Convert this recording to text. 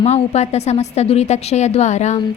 ఉమా ఉపాత్త సమస్త దురితక్షయ ద్వారాం.